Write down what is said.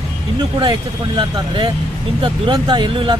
ಇನ್ನೂ ಕೂಡ ಎಚ್ಚೆತ್ತುಕೊಂಡಿಲ್ಲ ಅಂತಂದರೆ ಇಂಥ ದುರಂತ ಎಲ್ಲೂ ಇಲ್ಲ.